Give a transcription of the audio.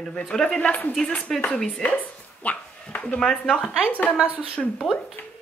Wenn du willst. Oder wir lassen dieses Bild so, wie es ist. Ja. Und du malst noch eins und dann machst du es schön bunt.